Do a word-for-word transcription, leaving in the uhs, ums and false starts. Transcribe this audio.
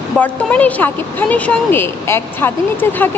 বর্তমানে শাকিব খানের সঙ্গে এক ছাদের নিচে থাকেন।